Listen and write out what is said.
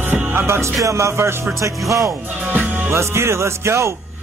I'm about to spell my verse for Take You Home. Let's get it, let's go.